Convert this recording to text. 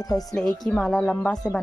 है, इसलिए एक ही माला लंबा से।